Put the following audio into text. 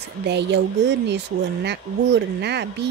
That your goodness would not be.